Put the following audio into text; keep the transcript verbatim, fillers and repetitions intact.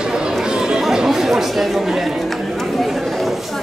Four stand on the end.